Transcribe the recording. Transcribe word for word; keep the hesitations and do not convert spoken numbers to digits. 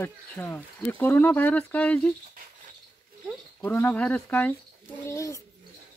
अच्छा, ये corona virus का है जी? कोरोना वायरस का है? पुलिस।